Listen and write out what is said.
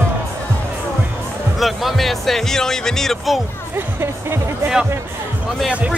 Look, my man said he don't even need a booth. Yeah, my man free.